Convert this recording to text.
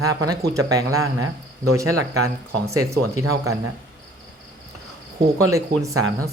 5 เพราะนั้นครูจะแปลงร่างนะ โดยใช้หลักการของเศษส่วนที่เท่ากันนะ ครูก็เลยคูณ 3 ทั้ง